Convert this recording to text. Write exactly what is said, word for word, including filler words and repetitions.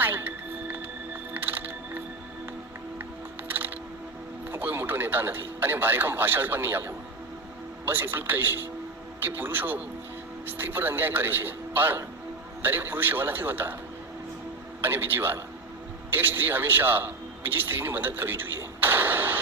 Mike. હું કોઈ મોટો નેતા નથી અને ભારેખમ ભાષણ પણ નહીં આપું. બસ એટલું જ કહીશ કે પુરુષો સ્ત્રી પર અન્યાય કરે છે, પણ દરેક પુરુષ એવા નથી હોતા. અને બીજી વાત, એક સ્ત્રી હંમેશા બીજી સ્ત્રીની મદદ કરવી જોઈએ.